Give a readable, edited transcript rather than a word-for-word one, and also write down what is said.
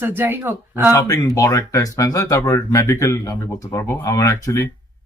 যাই হোক। শপিং বড় একটা এক্সপেন্স হয়। তারপর মেডিকেল আমি বলতে পারবো, আমার অ্যাকচুয়ালি।